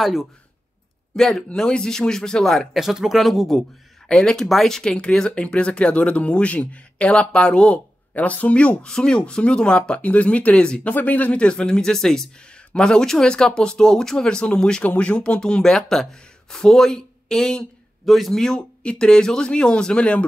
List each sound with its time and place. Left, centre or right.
0.0 s speech: centre
1.1 s speech: centre
2.7 s speech: centre
4.1 s speech: centre
4.5 s speech: centre
18.0 s speech: centre
18.8 s speech: centre